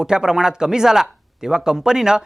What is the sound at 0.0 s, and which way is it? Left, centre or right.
Speech, centre.